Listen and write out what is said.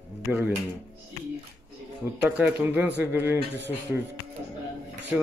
В Берлине. Вот такая тенденция в Берлине присутствует. Все.